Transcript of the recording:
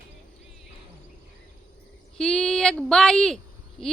ही एक बाई.